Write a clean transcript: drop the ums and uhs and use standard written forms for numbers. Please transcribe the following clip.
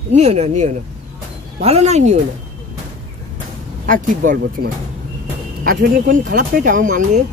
নিও না, নিও না, ভালো নাই, নিও না। আর কি বলবো তোমার, আসলে কোন খারাপ পেয়েছে আমার মাল নিয়ে।